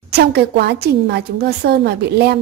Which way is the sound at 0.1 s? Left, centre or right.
Right.